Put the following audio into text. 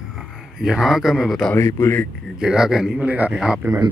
यहाँ का मैं बता रहा हूँ, पूरे जगह का नहीं, मतलब यहाँ पे मैंने।